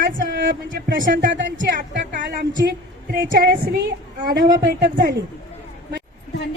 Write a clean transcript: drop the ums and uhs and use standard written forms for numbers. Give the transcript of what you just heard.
आज म्हणजे प्रशांतदादांची आता काल आमची 43वी आढावा बैठक झाली. धन्यवाद.